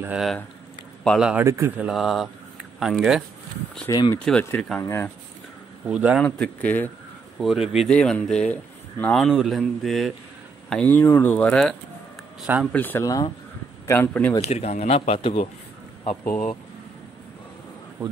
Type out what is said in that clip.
பல அடுக்குகளாக அங்கே சேமித்து வச்சுருக்காங்க. உதாரணத்துக்கு ஒரு விதை வந்து 400லேருந்து 500 வர சாம்பிள்ஸ் எல்லாம் கனெக்ட் பண்ணி வச்சுருக்காங்கன்னா பார்த்துக்கோ. அப்போது.